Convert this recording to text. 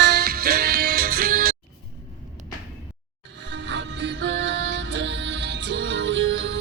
Happy birthday to you.